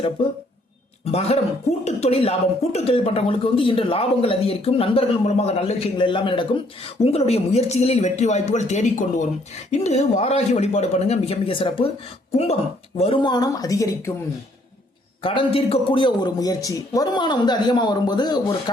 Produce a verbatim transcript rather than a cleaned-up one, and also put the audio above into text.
சிறப்பு. மகரம், கூட்டு தொழில் லாபம். கூட்டு தொழில் பண்றவங்களுக்கு வந்து இன்று லாபங்கள் அதிகரிக்கும். நண்பர்கள் மூலமாக நல்ல விஷயங்கள் எல்லாமே நடக்கும். உங்களுடைய முயற்சிகளில் வெற்றி வாய்ப்புகள் தேடிக்கொண்டு வரும். இன்று வாராகி வழிபாடு பண்ணுங்க, மிக மிக சிறப்பு. கும்பம், வருமானம் அதிகரிக்கும். கடன் தீர்க்கக்கூடிய ஒரு முயற்சி. வருமானம் வந்து அதிகமாக வரும்போது ஒரு.